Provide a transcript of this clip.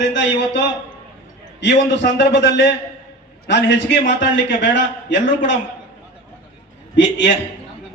ಇವತ್ತು ಈ ಒಂದು ಸಂದರ್ಭದಲ್ಲಿ ನಾನು ಹೆಚ್ಚಿಗೆ ಮಾತಾಡಲಿಕ್ಕೆ ಬೇಡ, ಎಲ್ಲರೂ ಕೂಡ.